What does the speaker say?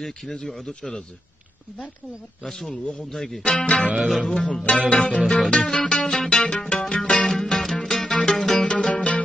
Киназего гӀодов чӀаразе. Баркала, баркала. Расул, вохун тайги. Ай, вохун. Ай, баркала, баркала.